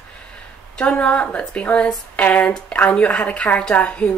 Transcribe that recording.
genre, let's be honest, and I knew I had a character who